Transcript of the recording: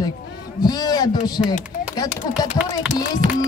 Дедушек, у которых есть.